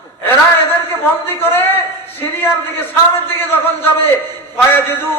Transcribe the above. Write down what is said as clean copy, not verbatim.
এরা এদেরকে বন্দী করে সিরিয়ার দিকে, শামের দিকে যখন যাবে, ফায়াজিদু।